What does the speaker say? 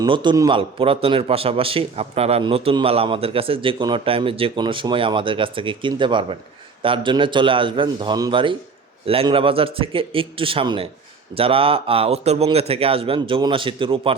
নতুন মাল পুরাতনের পাশাপাশি আপনারা নতুন মাল আমাদের কাছে যে কোনো টাইমে যে কোনো সময় আমাদের কাছ থেকে কিনতে পারবেন। তার জন্য চলে আসবেন ধনবাড়ি ল্যাংড়া বাজার থেকে একটু সামনে। যারা উত্তরবঙ্গে থেকে আসবেন, যমুনা সেতুর ওপার।